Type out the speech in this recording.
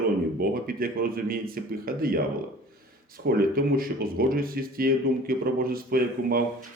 Іронію Бога, під яку розуміється пиха диявола. Схолій, тому що, узгоджуючись з тією думкою про божество, яку мав.